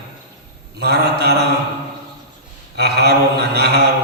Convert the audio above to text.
મારા તારા આ હારો ના નાહારો.